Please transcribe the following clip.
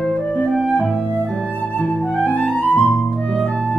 (no speech)